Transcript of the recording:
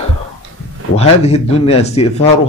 وهذه الدنيا استئثارها.